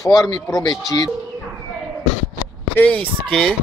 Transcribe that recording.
Conforme prometido, eis que